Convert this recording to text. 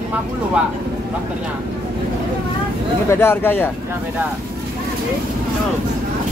50, Pak, lobsternya. Ini beda harga ya? Ya, beda. Tuh.